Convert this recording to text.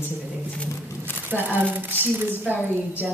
Intimidating. But she was very gentle.